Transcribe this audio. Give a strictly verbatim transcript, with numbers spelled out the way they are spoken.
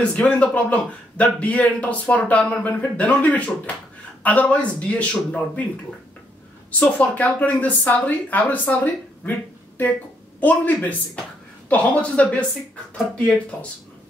Is given in the problem that D A enters for retirement benefit, then only we should take. Otherwise, D A should not be included. So for calculating this salary, average salary, we take only basic. So how much is the basic? thirty-eight thousand.